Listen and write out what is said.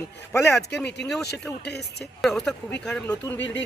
ফলে আজকে মিটিংয়েও সেটা উঠে এসছে। অবস্থা খুবই খারাপ, নতুন বিল্ডিং।